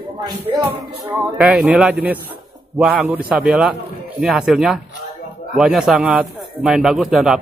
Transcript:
Oke, inilah jenis buah anggur Isabella. Ini hasilnya. Buahnya sangat main bagus dan rapi.